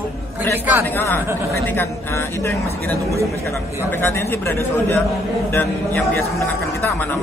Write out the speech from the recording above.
Kritikan. Kritikan. Itu yang masih kita tunggu sampai sekarang. Sampai saat ini sih berada Souljah dan yang biasa mendengarkan kita aman-aman.